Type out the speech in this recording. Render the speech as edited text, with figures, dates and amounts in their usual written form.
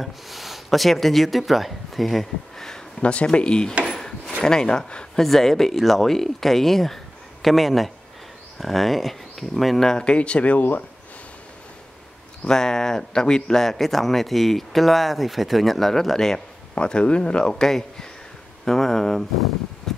Có xem trên YouTube rồi thì nó sẽ bị cái này, nó dễ bị lỗi cái main này. Đấy, cái main, cái CPU á. Và đặc biệt là cái dòng này thì cái loa thì phải thừa nhận là rất là đẹp, mọi thứ rất là ok. Nhưng mà.